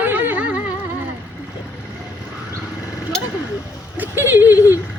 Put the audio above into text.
জোরে করবি।